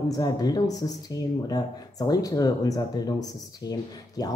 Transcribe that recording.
Unser Bildungssystem oder sollte unser Bildungssystem die